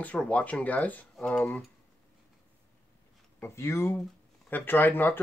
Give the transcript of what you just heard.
Thanks for watching, guys. If you have tried